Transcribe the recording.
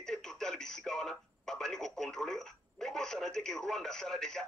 Totale bisika wana babandi kocontrôler. Bobosana te ke Rwanda asala déjà.